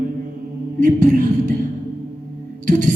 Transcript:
Неправда. Тут.